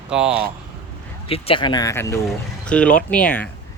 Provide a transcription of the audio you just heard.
ก็ พิจารณากันดู คือรถเนี่ย